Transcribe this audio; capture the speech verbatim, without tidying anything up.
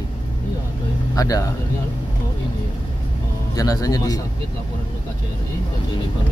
Iya, ada. Ada. Akhirnya oh ini oh, rumah Jenazahnya di sakit laporan ke K J R I, K J R I baru.